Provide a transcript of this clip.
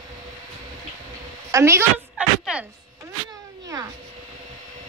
Amigos, amistades.